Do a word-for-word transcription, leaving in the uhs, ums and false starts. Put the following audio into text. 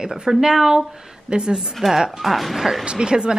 But for now, this is the um, cart, because when